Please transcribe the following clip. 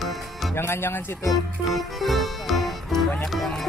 Jangan-jangan situ. Banyak yang.